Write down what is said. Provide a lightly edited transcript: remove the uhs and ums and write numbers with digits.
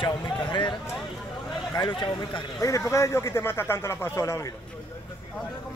Chao mi carrera. Carlos Chao mi carrera. Oye, ¿por qué yo que te mata tanto la pasola, Vilo?